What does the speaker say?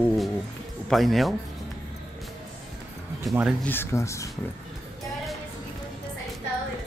O painel. Aqui é uma área de descanso.